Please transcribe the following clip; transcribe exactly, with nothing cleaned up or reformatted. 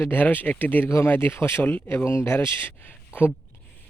ঢেঁড়স একটি দীর্ঘমেয়াদী ফসল এবং ঢেঁড়স খুব।